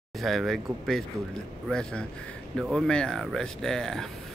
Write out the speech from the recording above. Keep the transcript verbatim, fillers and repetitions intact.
It's a very good place to rest. Uh. The old man uh, rest there.